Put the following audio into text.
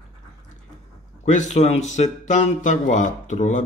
Questo è un 74,